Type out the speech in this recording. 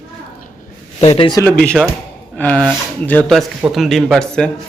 তো এটাই ছিল বিষয়। যেহেতু আজকে প্রথম ডিম পারছে।